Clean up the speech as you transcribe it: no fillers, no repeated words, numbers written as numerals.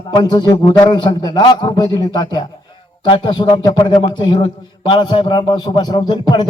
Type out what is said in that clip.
पंचाचं एक उदाहरण सांगितलं, लाख रुपये दिले तात्या. तात्या सुद्धा आमच्या पडद्यामागचे हिरो. बाळासाहेब, रामभाऊ, सुभाषराव जरी पडद्या.